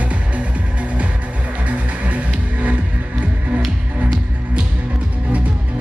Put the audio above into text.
(no speech)